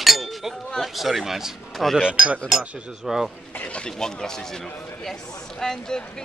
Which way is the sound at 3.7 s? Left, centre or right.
Centre.